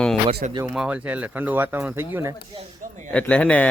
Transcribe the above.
વરસાદ જેવો માહોલ છે એટલે ઠંડુ વાતાવરણ થઈ ગયું ને, એટલે હે ને.